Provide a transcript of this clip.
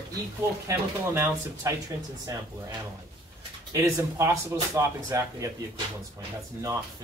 Equal chemical amounts of titrant and sample or analyte. It is impossible to stop exactly at the equivalence point. That's not